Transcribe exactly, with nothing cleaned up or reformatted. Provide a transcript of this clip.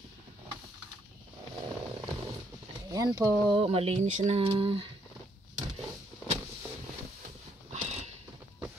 Ayan po, malinis na.